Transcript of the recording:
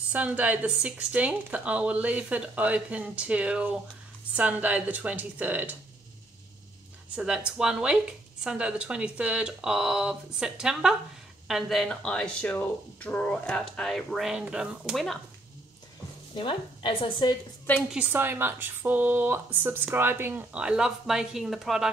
Sunday the 16th. I will leave it open till Sunday the 23rd. So that's 1 week, Sunday the 23rd of September, and then I shall draw out a random winner. Anyway, as I said, thank you so much for subscribing. I love making the product.